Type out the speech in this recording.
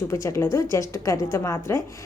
చూపించట్లేదు, జస్ట్ కర్రీతో మాత్రమే.